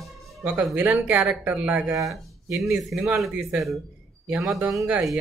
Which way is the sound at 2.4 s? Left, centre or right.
Right.